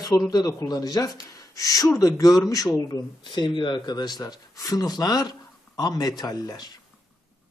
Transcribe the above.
Soruda da kullanacağız. Şurada görmüş olduğum sevgili arkadaşlar sınıflar ametaller.